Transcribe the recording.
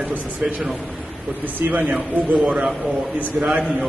Sa svečanog potpisivanja ugovora o izgradnji.